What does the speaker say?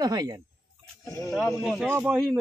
कहाँ यऽ? सब एही।